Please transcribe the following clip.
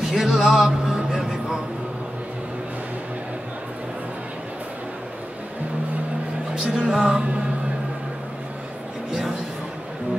Pied de l'arbre est bien vivant. Au pied de l'arbre est bien vivant.